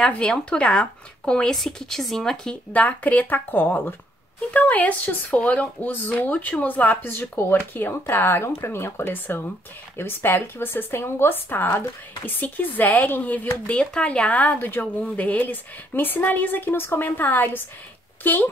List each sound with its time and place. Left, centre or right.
0.0 s speech: centre
2.7 s speech: left